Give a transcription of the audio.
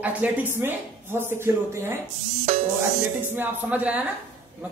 Athletics में बहुत से खेल होते हैं, तो एथलेटिक्स में आप समझ रहे हैं ना।